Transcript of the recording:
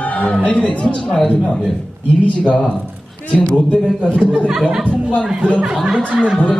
아니 근데 솔직히 말하자면 이미지가 지금 롯데백화점, 롯데 명품관 그런 광고 찍는 모델.